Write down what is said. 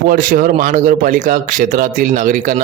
शहर महानगरपालिका क्षेत्रातील नागरिकांना.